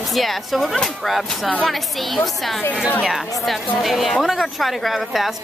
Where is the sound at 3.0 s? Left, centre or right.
Centre.